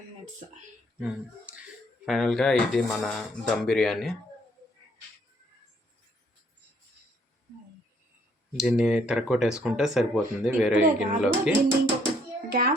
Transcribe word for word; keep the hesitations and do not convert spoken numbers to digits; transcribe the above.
Minutes. ఫైనల్గా ఇది మన దమ్ బిర్యానీ. దీన్ని తిరగొట్టేసుకుంటే సరిపోతుంది వేరే గిన్నెలోకి. దీన్ని ఇంకొక గ్యాస్.